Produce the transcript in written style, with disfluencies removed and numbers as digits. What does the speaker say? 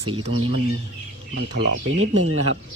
สีตรงนี้มันถลอกไปนิดนึงนะครับ